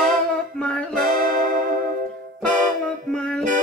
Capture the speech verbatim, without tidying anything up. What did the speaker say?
All of my love, all of my love.